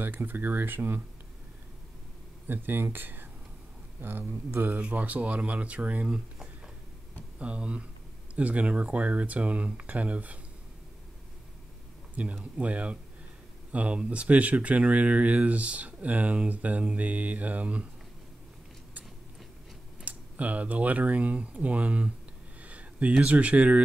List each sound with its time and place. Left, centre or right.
0.0 s speech: right
2.4 s speech: right
4.7 s speech: right
12.2 s speech: right
20.1 s speech: right